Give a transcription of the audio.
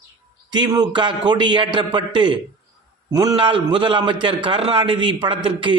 திமுக கொடி ஏற்றப்பட்டு முன்னாள் முதலமைச்சர் கருணாநிதி படத்திற்கு